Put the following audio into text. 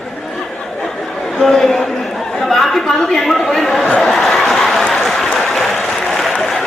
ബാക്കി പകുതി അങ്ങോട്ട് പോയി.